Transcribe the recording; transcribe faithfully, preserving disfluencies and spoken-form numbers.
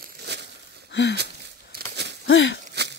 아휴.